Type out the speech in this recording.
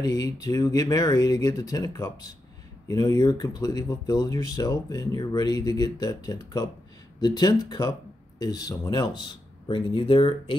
Ready to get married and get the Ten of Cups. You know, you're completely fulfilled yourself and you're ready to get that 10th cup. The 10th cup is someone else bringing you their